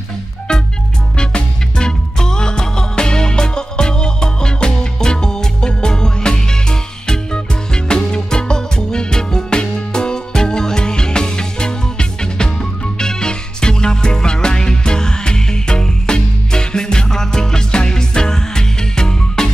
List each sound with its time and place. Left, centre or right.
1.1 s music: centre